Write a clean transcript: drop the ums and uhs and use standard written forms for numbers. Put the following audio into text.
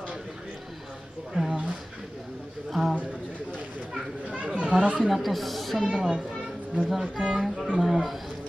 A 2 roky na to jsem byla ve velké na